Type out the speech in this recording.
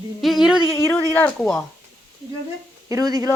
20 kilo இருக்குவோ? 20 kilo.